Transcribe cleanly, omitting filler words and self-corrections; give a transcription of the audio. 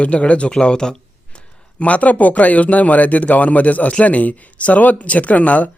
योजनेकडे झुकला होता. मात्र पोकरा योजना मर्यादित गावांमध्येच असल्याने सर्व शेतकऱ्यांना.